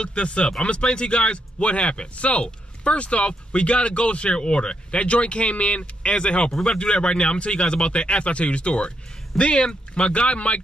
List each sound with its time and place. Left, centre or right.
0.0 s speech: left
4.3 s speech: left